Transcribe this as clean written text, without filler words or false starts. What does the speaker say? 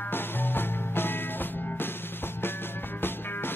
(no speech)